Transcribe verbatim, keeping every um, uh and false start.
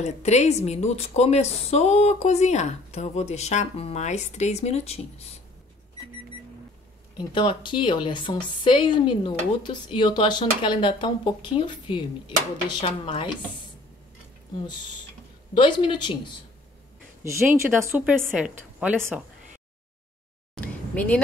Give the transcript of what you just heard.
Olha, três minutos começou a cozinhar. Então, eu vou deixar mais três minutinhos. Então, aqui, olha, são seis minutos e eu tô achando que ela ainda tá um pouquinho firme. Eu vou deixar mais uns dois minutinhos. Gente, dá super certo. Olha só. Menina.